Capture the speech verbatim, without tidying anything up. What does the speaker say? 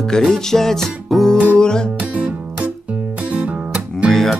Кричать ура! Мы.